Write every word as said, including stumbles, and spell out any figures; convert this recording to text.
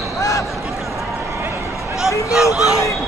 Keep moving!